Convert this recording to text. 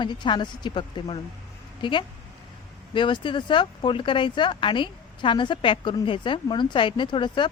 म्हणजे छान असं चिपकते म्हणून. ठीक आहे, व्यवस्थित असं फोल्ड करायचं आणि छान असं पॅक करून घ्यायचं. म्हणून साईडने थोडंसं.